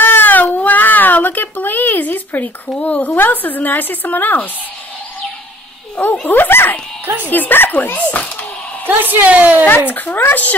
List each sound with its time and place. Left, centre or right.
0.0 s a sound: left
3.2 s a woman's voice: left
6.2 s a woman's voice: left
8.8 s a woman's voice: right
9.8 s a woman's voice: left